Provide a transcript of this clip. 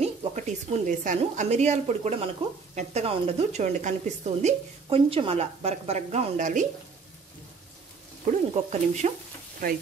1 tea spoon వేసాను. ఆ మిరియాల పొడి కూడా మనకు మెత్తగా ఉండదు, చూడండి కనిపిస్తుంది, కొంచెం అలా బరక బరకగా ఉండాలి. ఇప్పుడు ఇంకొక నిమిషం ఫ్రై.